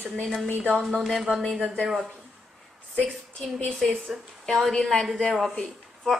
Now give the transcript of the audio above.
In the middle, no never need therapy. 16 pieces LED light therapy. For